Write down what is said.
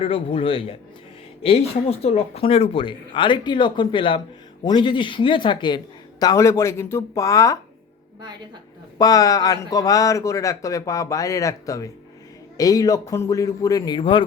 ভুল হয়ে যায়। এই সমস্ত লক্ষণের উপরে আরেকটি লক্ষণ পেলাম, উনি যদি শুয়ে থাকেন তাহলে পরে কিন্তু পা বাইরে থাকতে হবে, পা আনকভার করে রাখতে হবে, পা বাইরে রাখতে হবে। এই লক্ষণগুলির উপরে নির্ভর।